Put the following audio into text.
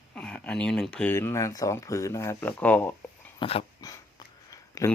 อันนี้หนึ่งผืนนะสองผืนนะครับ แล้วก็นะครับ